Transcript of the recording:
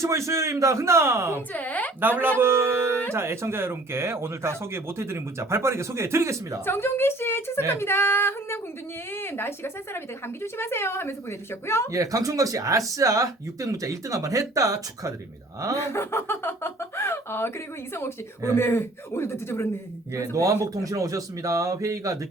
15일 수요일입니다. 흥남 공제 나불나불. 자, 애청자 여러분께 오늘 다 소개 못해드린 문자 발빠르게 소개해드리겠습니다. 정종기 씨 출석합니다. 흥남 공주님 날씨가 쌀쌀합니다. 감기 조심하세요 하면서 보내주셨고요. 예, 강충각 씨 아싸 6등 문자 1등 한번 했다 축하드립니다. 아, 그리고 이성옥 씨 예. 오메 오늘도 늦어버렸네. 예, 노한복 통신 오셨습니다. 회의가 늦.